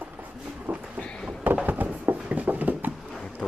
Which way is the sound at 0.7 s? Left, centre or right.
Right.